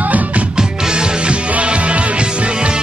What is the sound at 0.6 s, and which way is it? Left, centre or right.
Music, right.